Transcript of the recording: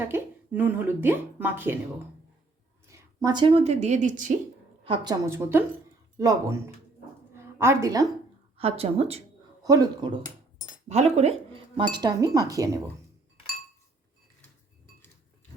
তাকে নুন হলুদ দিয়ে মাখিয়ে নেব। মাছের মধ্যে দিয়ে দিচ্ছি হাফ চামচ মতন লবণ, আর দিলাম হাফ চামচ হলুদ গুঁড়ো। ভালো করে মাছটা আমি মাখিয়ে নেব।